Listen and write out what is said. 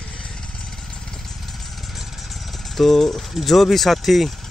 तो जो भी साथी।